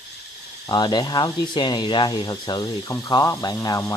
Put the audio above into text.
Để tháo chiếc xe này ra thì thật sự thì không khó. Bạn nào mà